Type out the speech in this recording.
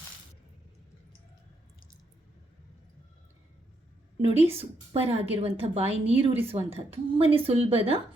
ನೋಡಿ, ಸೂಪರ್ ಆಗಿರುವಂಥ, ಬಾಯಿ ನೀರೂರಿಸುವಂಥ, ತುಂಬಾ ಸುಲಭದ.